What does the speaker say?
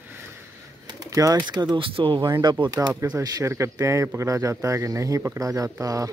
क्या इसका दोस्तों वाइंड अप होता है, आपके साथ शेयर करते हैं, ये पकड़ा जाता है कि नहीं पकड़ा जाता।